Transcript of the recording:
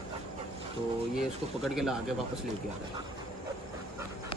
तो ये इसको पकड़ के ला के वापस लेके आ रहा है।